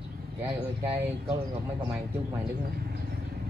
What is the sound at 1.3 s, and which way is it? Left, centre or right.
Speech, centre.